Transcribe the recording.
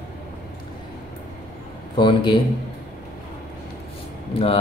Phone की।